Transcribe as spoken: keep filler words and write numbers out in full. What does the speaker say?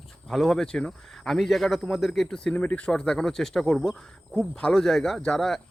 ভালোভাবে চেনো। আমি জায়গাটা তোমাদেরকে একটু সিনেমেটিক শর্টস দেখানোর চেষ্টা করব। খুব ভালো জায়গা, যারা।